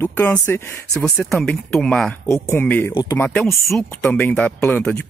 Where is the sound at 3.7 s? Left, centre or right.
Left.